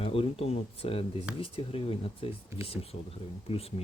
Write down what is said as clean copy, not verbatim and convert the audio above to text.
Орієнтовно це десь 200 гривень, а це 800 гривень, плюс-мінус.